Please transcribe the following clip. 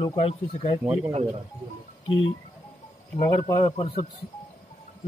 लोकायुक्त से शिकायत की कि नगर परिषद।